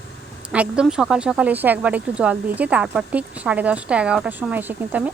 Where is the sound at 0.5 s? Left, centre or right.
Centre.